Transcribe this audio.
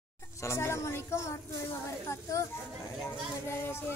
Assalamualaikum warahmatullahi wabarakatuh.